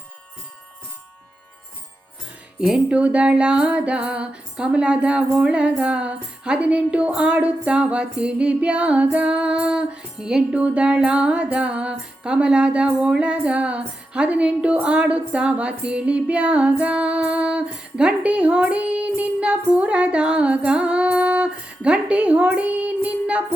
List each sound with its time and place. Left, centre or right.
2.6 s music: centre